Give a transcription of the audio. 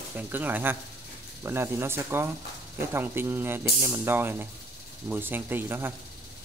Càng cứng lại ha. Bên này thì nó sẽ có cái thông tin để anh em mình đo này nè, 10 cm đó ha.